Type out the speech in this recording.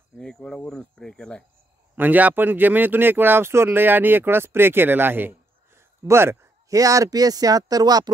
आणि एक वेळा वरून स्प्रे केलाय. म्हणजे आपण जमिनीतून एक वेळा सोडलंय आणि एक वेळा स्प्रे केलेला आहे. बर, हे RPS 76 वापरून.